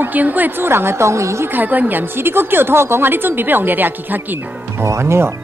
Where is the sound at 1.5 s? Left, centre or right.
Right.